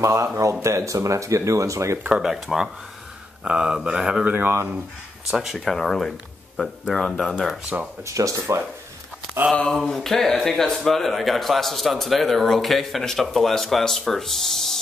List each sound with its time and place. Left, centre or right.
0.0 s speech: right
2.2 s mantra: centre
4.2 s speech: right
5.3 s speech: centre
5.7 s speech: centre
8.0 s speech: right
9.4 s speech: right
9.7 s speech: centre